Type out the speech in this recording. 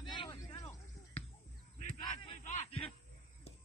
Clear back, clear back.